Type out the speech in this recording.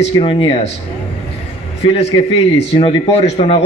Κοινωνίας. Φίλες και φίλοι, συνοδοιπόροι στον αγώνα.